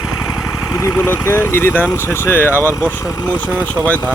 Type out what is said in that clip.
ইরি ব্লকে ইরি ধান শেষে আবার বর্ষার মৌসুমে সবাই ধান।